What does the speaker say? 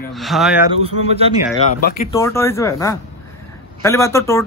हाँ यार उसमें मजा नहीं आएगा। बाकी टोर्टोइज जो है ना, पहली बात तो।